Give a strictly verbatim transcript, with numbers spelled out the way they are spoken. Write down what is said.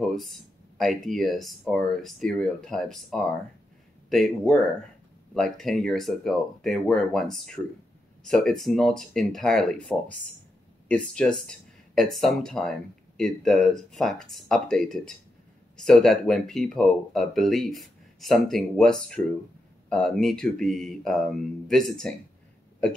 People's ideas or stereotypes are, they were, like ten years ago, they were once true. So it's not entirely false. It's just at some time it, the facts updated so that when people uh, believe something was true, uh, need to be um, visiting.